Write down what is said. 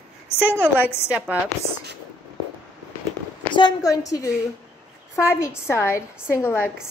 Single leg step ups. So I'm going to do 5 each side, single leg.